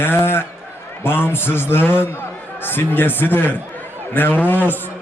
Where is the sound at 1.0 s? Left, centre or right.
Left.